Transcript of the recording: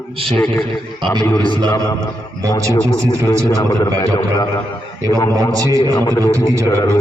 শেখ আমিরুল ইসলাম। মঞ্চে উপস্থিত রয়েছেন আমাদের ম্যাডামরা এবং মঞ্চে আমাদের অতিথি যারা।